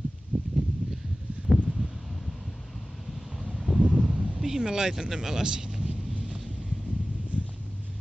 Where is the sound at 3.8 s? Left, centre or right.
Right.